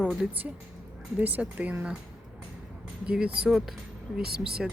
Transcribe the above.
Родиці десятинна 980.